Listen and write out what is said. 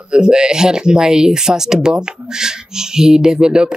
Help my firstborn. He developed.